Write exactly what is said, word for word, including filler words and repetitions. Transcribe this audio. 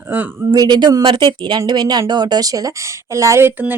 വീടിന്റെ ഉമ്മറത്തെത്തി. രണ്ടുപേരും രണ്ട് ഓട്ടോറിക്ഷയിൽ എല്ലാവരും എത്തുന്നുണ്ട്.